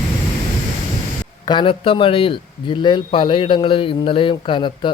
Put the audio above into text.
കനത്ത മഴയിൽ ജില്ലയിൽ പലയിടങ്ങളിൽ ഇന്നലെയും കനത്ത